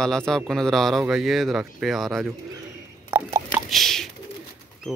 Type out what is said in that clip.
काला सा आपको नज़र आ रहा होगा, ये दरख्त पे आ रहा है जो। तो।